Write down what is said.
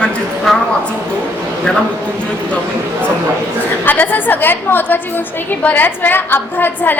प्राण वाचवतो, त्याला मृत्युंजय दूत आपण संबोधतो. आता सर, सगळ्यात महत्त्वाची गोष्ट आहे की बऱ्याच वेळा अपघात झाला.